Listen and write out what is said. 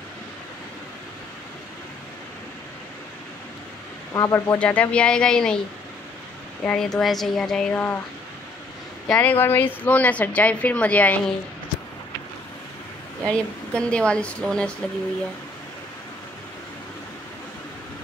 वहाँ पर पहुँच जाता है, अभी आएगा ही नहीं यार, ये तो ऐसे ही आ जाएगा यार। एक बार मेरी स्लोनेस हट जाए फिर मज़े आएंगे यार। ये गंदे वाली स्लोनेस लगी हुई है।